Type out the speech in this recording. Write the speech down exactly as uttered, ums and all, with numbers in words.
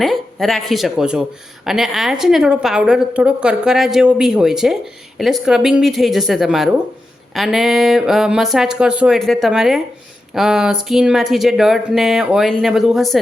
રાખી શકો છો. અને આ છે ને થોડો પાવડર થોડો કરકરા જેવો બી હોય છે, એટલે સ્ક્રબિંગ બી થઈ જશે તમારું. અને મસાજ કરશો એટલે તમારે સ્કીનમાંથી જે ડર્ટ ને ઓઇલ ને બધું હશે.